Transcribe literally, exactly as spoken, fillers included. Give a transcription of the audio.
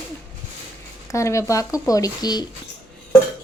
కరివేపాకు పొడికి.